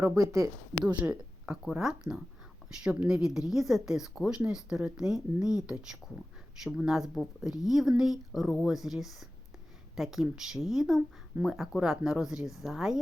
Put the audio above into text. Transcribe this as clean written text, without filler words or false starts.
Робити дуже акуратно, щоб не відрізати з кожної сторони ниточку, щоб у нас був рівний розріз. Таким чином ми акуратно розрізаємо.